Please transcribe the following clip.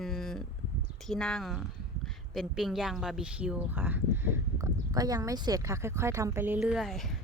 ที่นั่ง เป็นปิ้งย่างบาร์บีคิวค่ะ ก็ยังไม่เสร็จค่ะ ค่อยๆทำไปเรื่อยๆ